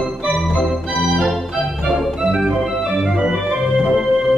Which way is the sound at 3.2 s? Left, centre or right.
Centre.